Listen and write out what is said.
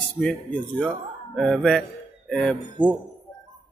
İsmi yazıyor ve bu.